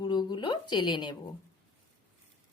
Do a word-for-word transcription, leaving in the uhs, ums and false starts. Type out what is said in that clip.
গুঁড়োগুলো চেলে নেব।